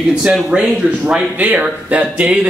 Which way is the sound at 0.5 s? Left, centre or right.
Centre.